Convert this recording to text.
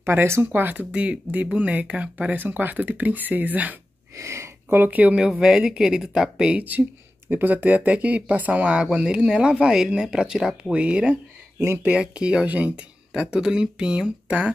Parece um quarto de boneca, parece um quarto de princesa. Coloquei o meu velho e querido tapete. Depois eu tenho até que passar uma água nele, né? Lavar ele, né? Pra tirar a poeira. Limpei aqui, ó, gente. Tá tudo limpinho, tá?